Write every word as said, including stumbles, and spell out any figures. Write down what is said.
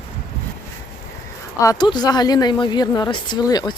А тут взагалі неймовірно розцвіли.